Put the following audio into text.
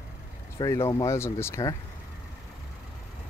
It's very low miles on this car.